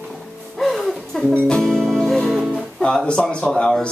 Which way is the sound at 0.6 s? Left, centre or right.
Centre.